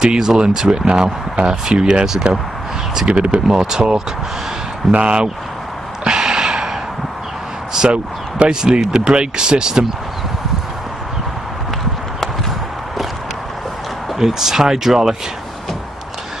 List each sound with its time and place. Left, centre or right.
0.1 s speech: right
2.3 s speech: right
3.4 s speech: right
6.0 s a sound: right
7.8 s speech: right
14.1 s speech: centre